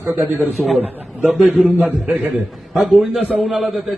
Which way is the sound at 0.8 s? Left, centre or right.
Centre.